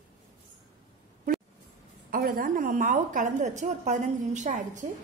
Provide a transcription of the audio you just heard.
அவ்வளோதான், நம்ம மாவு கலந்து வச்சு ஒரு 15 நிமிஷம் ஆயிடுச்சு.